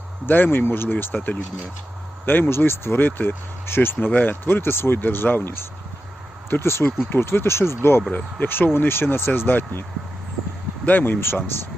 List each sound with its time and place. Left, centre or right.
0.3 s speech: left
6.8 s speech: left
7.2 s speech: left
10.8 s speech: left